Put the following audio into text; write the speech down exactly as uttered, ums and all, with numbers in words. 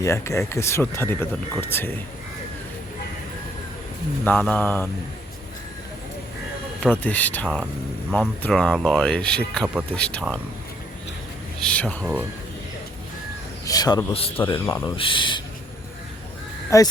একে একে শ্রদ্ধা নিবেদন করছে নানান প্রতিষ্ঠান, মন্ত্রণালয়, শিক্ষা প্রতিষ্ঠান সহ সর্বস্তরের মানুষ। এই।